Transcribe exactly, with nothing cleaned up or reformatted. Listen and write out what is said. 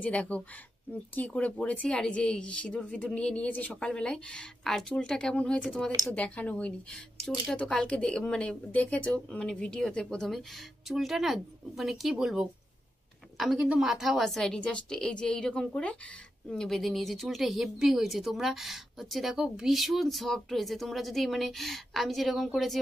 যে দেখো কি করে পড়েছি, আর এই যে সিঁদুর ফিঁদুর নিয়ে নিয়েছি সকালবেলায়। আর চুলটা কেমন হয়েছে তোমাদের তো দেখানো হয়নি। চুলটা তো কালকে মানে দেখেছো মানে ভিডিওতে প্রথমে। চুলটা না মানে কি বলবো, আমি কিন্তু মাথাও আঁচড়াইনি, জাস্ট এই যে এইরকম করে বেঁধে নিয়েছি। চুলটা হেভি হয়েছে, তোমরা হচ্ছে দেখো ভীষণ সফট হয়েছে। তোমরা যদি মানে আমি যেরকম করেছি।